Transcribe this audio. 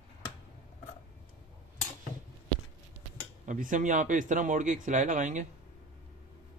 अब इसे हम यहाँ पे इस तरह मोड़ के एक सिलाई लगाएंगे।